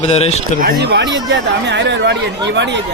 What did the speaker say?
બધા રેસ્ટ કરે. આજે વાડીએ જ ગયા હતા અમે, હારે હારે વાડીએ ને એ વાડીએ.